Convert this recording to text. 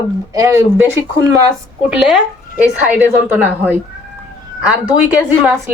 বেশিক্ষণ মাছ কুটলে এই সাইডে যন্ত্রণা হয়। আর 2 কেজি মাছ।